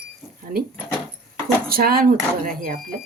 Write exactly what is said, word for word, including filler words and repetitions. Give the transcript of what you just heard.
आणि खूप छान होतं बघा हे आपलं.